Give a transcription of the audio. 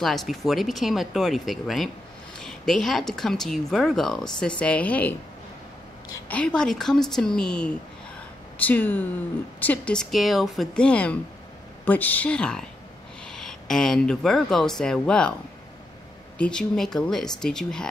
Lives before they became an authority figure, right? They had to come to you Virgos to say, hey, everybody comes to me to tip the scale for them, but should I? And the Virgo said, well, did you make a list? Did you